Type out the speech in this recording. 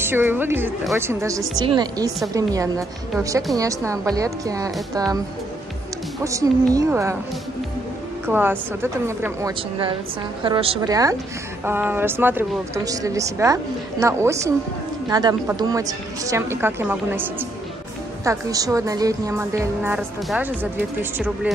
Еще и выглядит очень даже стильно и современно. И вообще, конечно, балетки — это очень мило. Класс. Вот это мне прям очень нравится. Хороший вариант. Рассматриваю в том числе для себя. На осень надо подумать, с чем и как я могу носить. Так, еще одна летняя модель на распродаже за 2000 рублей.